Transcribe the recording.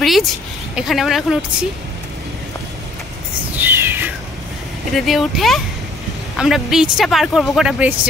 Bridge, এখানে আমরা এখন উঠছি। এটা দিয়ে উঠে আমরা ব্রিজটা পার করবো, গোটা ব্রিজটা।